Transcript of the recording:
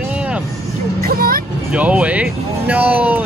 Damn. Come on. Yo, wait. No.